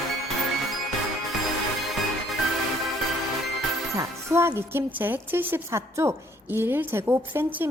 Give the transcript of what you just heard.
자, 수학 익힘책 74쪽 1제곱센티미터.